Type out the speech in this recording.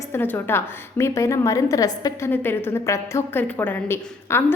చేస్తున్న చోట మీ పైన మరింత రెస్పెక్ట్ అనేది పెరుగుతుంది ప్రతి ఒక్కరికి కూడా అండి. అందరూ.